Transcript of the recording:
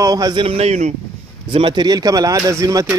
hazi namna inu. Ze matériel kama laada zinu matériel.